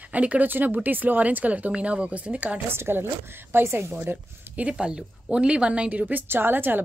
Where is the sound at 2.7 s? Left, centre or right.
Right.